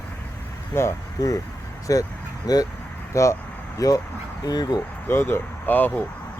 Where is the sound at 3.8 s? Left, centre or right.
Left.